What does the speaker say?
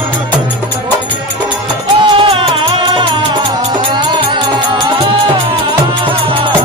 (no speech)